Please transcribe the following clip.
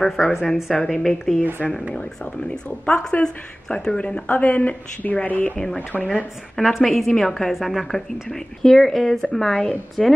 Frozen, so they make these and then they like sell them in these little boxes. So I threw it in the oven. It should be ready in like 20 minutes. And that's my easy meal because I'm not cooking tonight. Here is my dinner.